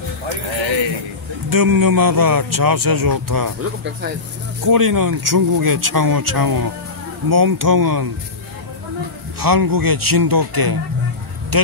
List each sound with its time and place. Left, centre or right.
1.5 s speech: right
4.6 s speech: right
9.4 s speech: right